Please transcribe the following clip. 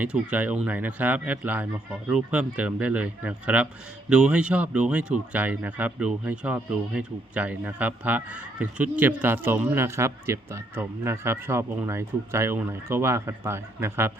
ถูกใจองค์ไหนนะครับ แอดไลน์มาขอรูปเพิ่มเติมได้เลยนะครับ ดูให้ชอบดูให้ถูกใจนะครับ ดูให้ชอบดูให้ถูกใจนะครับ พระเป็นชุดเก็บสะสมนะครับ เก็บสะสมนะครับ ชอบองค์ไหนถูกใจองค์ไหนก็ว่ากันไปนะครับ